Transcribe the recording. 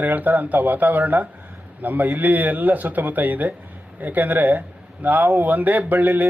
ಹೇಳ್ತಾರೆ. ಅಂಥ ವಾತಾವರಣ ನಮ್ಮ ಇಲ್ಲಿ ಎಲ್ಲ ಸುತ್ತಮುತ್ತ ಇದೆ. ಏಕೆಂದರೆ ನಾವು ಒಂದೇ ಬಳ್ಳಿಲಿ.